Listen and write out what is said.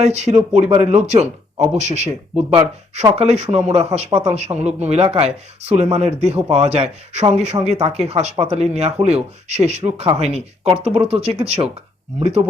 ছিল পরিবারের লোকজন। অবশেষে বুধবার সকালে সোনামুড়া হাসপাতাল সংলগ্ন এলাকায় সুলেমানের দেহ পাওয়া যায়। সঙ্গে সঙ্গে তাকে হাসপাতালে নেওয়া হলেও শেষ রক্ষা হয়নি। কর্তব্যরত চিকিৎসক মৃত।